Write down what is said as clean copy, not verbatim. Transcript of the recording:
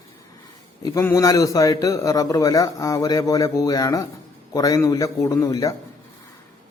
ഇപ്പം 3-4 ദിവസമായിട്ട് റബ്ബർ വില ഒരേപോലെ പോവുകയാണ്, കുറയുന്നുമില്ല കൂടുന്നുമില്ല.